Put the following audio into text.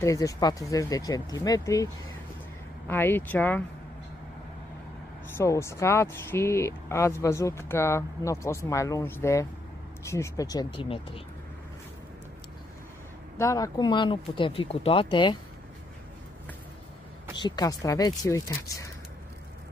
30-40 de centimetri. Aici s-au uscat și ați văzut că nu au fost mai lungi de 15 cm. Dar acum nu putem fi cu toate. Și castraveții, uitați.